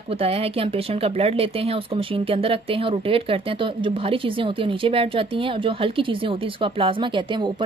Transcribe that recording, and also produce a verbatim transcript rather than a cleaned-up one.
बताया है कि हम पेशेंट का ब्लड लेते हैं, उसको मशीन के अंदर रखते हैं और रोटेट करते हैं, तो जो भारी चीज़ें होती हैं वो नीचे बैठ जाती हैं और जो हल्की चीज़ें होती हैं, जिसको आप प्लाज्मा कहते हैं, वो ऊपर।